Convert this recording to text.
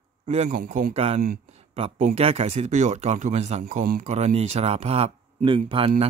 เรื่องของโครงการปรับปรุงแก้ไขสิทธิประโยชน์กองทุนประกันสังคม กรณีชราภาพ 1,000 นะ